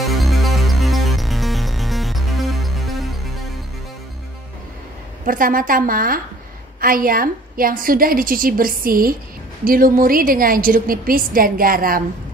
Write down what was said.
Pertama-tama, ayam yang sudah dicuci bersih dilumuri dengan jeruk nipis dan garam.